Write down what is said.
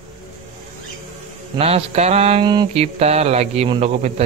Nah, sekarang kita lagi mendokumentasikan.